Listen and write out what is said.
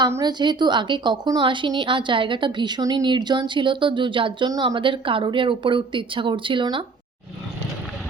আমরা যেহেতু আগে কখনো আসিনি আর জায়গাটা ভীষণই নির্জন ছিল, তো যার জন্য আমাদের কারোরই আর উপরে উঠতে ইচ্ছা করছিল না।